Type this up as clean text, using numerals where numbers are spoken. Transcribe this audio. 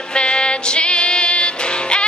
Imagine.